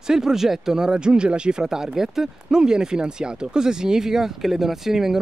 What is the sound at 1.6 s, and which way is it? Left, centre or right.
Speech, centre.